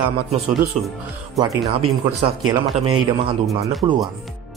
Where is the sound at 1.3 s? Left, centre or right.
Centre.